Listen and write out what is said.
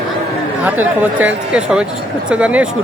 হাটের খবর চ্যানেল থেকে সবাইকে শুভেচ্ছা জানিয়ে শুরু।